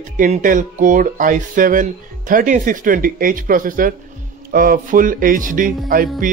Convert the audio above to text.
Intel Core i7 13620H processor, full HD IPS.